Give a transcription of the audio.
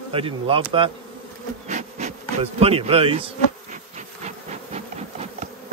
They didn't love that. There's plenty of bees.